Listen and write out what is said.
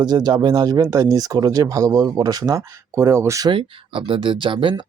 যাবেন আসবেন, তাই নিজ খরচে ভালোভাবে পড়াশোনা করে অবশ্যই আপনাদের যাবেন।